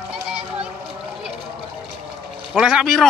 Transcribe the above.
Oleh sak piro?